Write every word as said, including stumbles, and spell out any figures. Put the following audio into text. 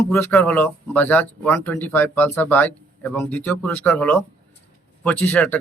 পুরস্কার হলো Bajaj one twenty five Pulsar bike এবং দ্বিতীয় পুরস্কার হলো পঁচিশ হাজার টাকা।